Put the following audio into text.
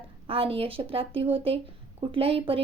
आणि यशप्राप्ती होते. कुठल्याही.